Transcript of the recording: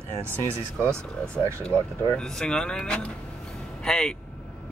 And as soon as he's close, let's actually lock the door. Is this thing on right now? Hey.